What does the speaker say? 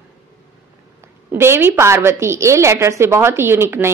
Devi Parvati A letter से बहुत ही unique name.